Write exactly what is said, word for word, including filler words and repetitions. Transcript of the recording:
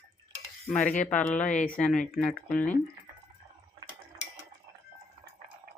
మరిగే పాలలో వేసాను వీటిని అటుకుల్ని.